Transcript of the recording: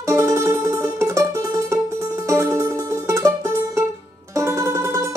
(no speech)